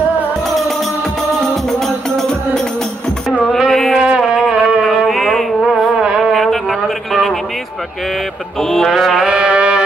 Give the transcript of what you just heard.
Jadi seperti kita ketahui, kegiatan takbir keliling ini sebagai bentuk syiar.